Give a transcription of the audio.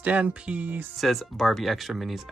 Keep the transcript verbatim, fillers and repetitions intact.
Stand piece, says Barbie Extra Minis.